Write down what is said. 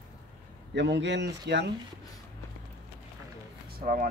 Ya mungkin sekian. Assalamualaikum.